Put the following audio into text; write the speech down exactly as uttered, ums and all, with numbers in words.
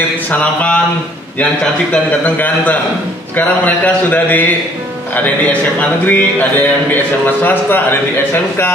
Sanapan yang cantik dan ganteng-ganteng. Sekarang mereka sudah di, ada yang di S M A negeri, ada yang di S M A swasta, ada yang di S M K.